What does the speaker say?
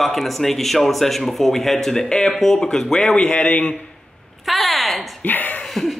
In a sneaky shoulder session before we head to the airport, because where are we heading? Thailand!